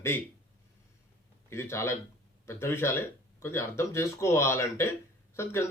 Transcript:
ఇది చాలా పెద్ద విషయాలే, కొద్దిగా అర్థం చేసుకోవాలంటే సద్గ్రంథ.